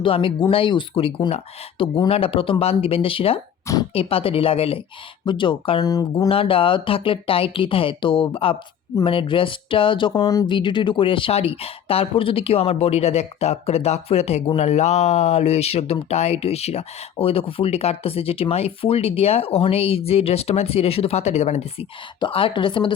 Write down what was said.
আমি গুনা ইউজ করি, গুনা। তো গুনাটা প্রথম বান্ধি বেন্দা শিরা এই পাতাটি লাগাইলাই, বুঝছো? কারণ গুনাটা থাকলে টাইটলি থাকে। তো মানে ড্রেসটা যখন ভিডিও টিডিও করে সারি, তারপর যদি কেউ আমার বডিটা দেখতা করে দাগ ফিরে থাকে, গুনা লাল হয়ে এসে একদম টাইট হয়ে শিরা। ওই দেখো ফুলটি কাটতেছে যেটি মা, এই ফুলটি দিয়া ওখানে এই যে ড্রেসটা বানাইতেছি এটা শুধু ফাতাটি বানাইতেছি। তো আরেকটা ড্রেসের মধ্যে।